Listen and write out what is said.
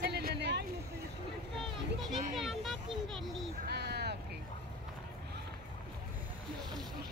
Estoy esperando a Kimberly. Ah, ok.